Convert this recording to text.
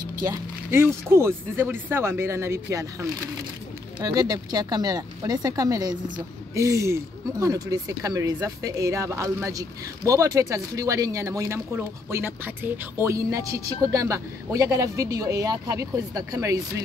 Kipya. Of course, nze buli ssaawa mbeera na bipya, alhamdulillah. Oyogedde ku kya kamera, olese kamera ezizo? Mukwano, tulese kamera ezaffe era aba Almagic. Bw'oba otwetaaze, tuli wali ennyana. Oyina mukolo, oyina party, oyina kiki, kwegamba oyagala video eyakabi, because the camera is really.